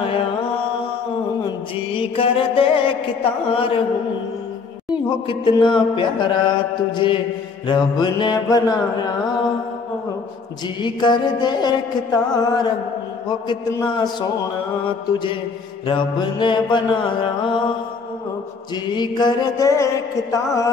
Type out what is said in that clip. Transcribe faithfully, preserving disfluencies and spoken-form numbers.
जी कर देखता रहूं। हो कितना प्यारा तुझे रब ने बनाया, जी कर देखता रहूं। हो कितना सोना तुझे रब ने बनाया, जी कर देखता।